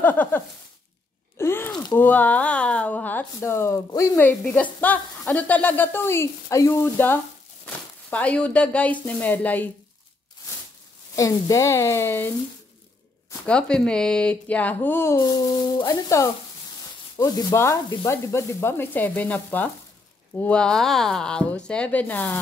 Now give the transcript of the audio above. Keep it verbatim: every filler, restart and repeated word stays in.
Wow, hotdog. Uy, may bigas pa. Ano talaga to eh? Ayuda. Paayuda, guys, ni Melay. And then, Coffee Mate. Yahoo! Ano to? Oh, di ba? Di ba? Di ba? Di ba? May seven up pa. Wow! Seven up.